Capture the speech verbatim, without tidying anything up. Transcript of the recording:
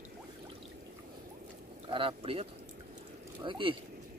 Cara preto. Olha aqui.